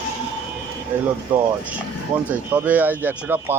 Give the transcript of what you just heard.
এই হলো 10, 50। তবে আজ 100টা।